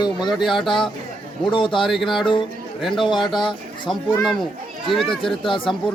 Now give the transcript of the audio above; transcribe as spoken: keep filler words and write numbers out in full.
మొదటి ఆట మూడవ తారీఖు నాడు, రెండవ ఆట సంపూర్ణము జీవిత చరిత్ర సంపూర్ణ.